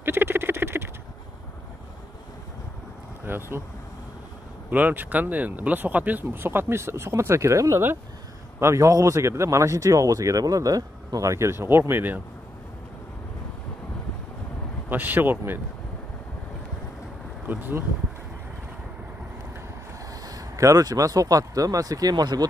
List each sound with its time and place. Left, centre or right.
0.0 s patter: right
3.3 s speech: right
4.6 s speech: right
14.9 s speech: right
17.5 s speech: right
20.2 s speech: right